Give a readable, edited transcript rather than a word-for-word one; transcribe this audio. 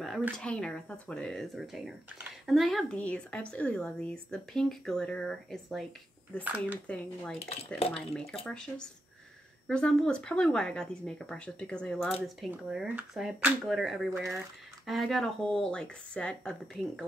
A retainer, that's what it is, a retainer. And then I have these. I absolutely love these. The pink glitter is like the same thing like that my makeup brushes resemble. It's probably why I got these makeup brushes, because I love this pink glitter. So I have pink glitter everywhere. And I got a whole like set of the pink